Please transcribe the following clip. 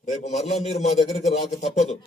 రేపు మరలా మీరు మా దగ్గరికి రాక తప్పదు.